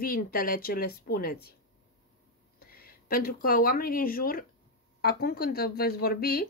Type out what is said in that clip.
Cuvintele ce le spuneți. Pentru că oamenii din jur, acum când veți vorbi,